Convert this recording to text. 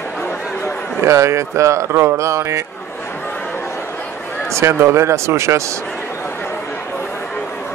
Y ahí está Robert Downey siendo de las suyas.